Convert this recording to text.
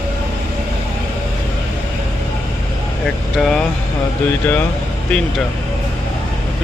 একটা, দুইটা, তিনটা।